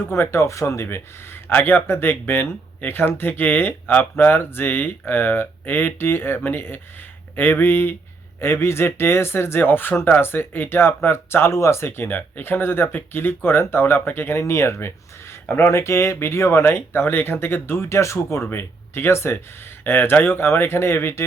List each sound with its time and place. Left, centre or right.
0.0 s speech: left